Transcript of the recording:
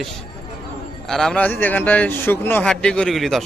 আর আমরা আছি যেখানটায় শুকনো হাড্ডি গরুগুলি। দর্শক।